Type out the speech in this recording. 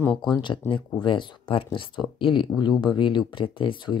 Okončati neku vezu, partnerstvo, ili u ljubavi, ili u prijateljstvu.